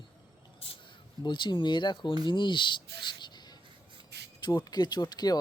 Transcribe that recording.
বলছি মেয়েরা কোন জিনিস চটকে চটকে।